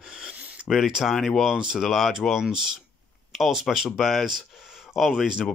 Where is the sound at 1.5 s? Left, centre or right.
Centre.